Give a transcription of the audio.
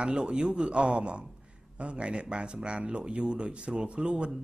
លក់យូរគឺអហ្មង ថ្ងៃនេះបានសម្រានលក់យូរដូចស្រួលខ្លួន។